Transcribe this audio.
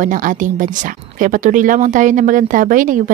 Ng ating bansa. Kaya patuloy lamang tayo na magantabay ng iba.